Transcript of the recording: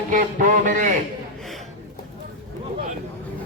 2 minute.